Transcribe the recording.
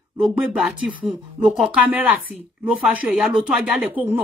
Ló gbégbá àti fún un, ló kọ kámẹ́rà sí, ló faṣọ ẹ̀yà, ló tó ajálẹ̀ kóun náà.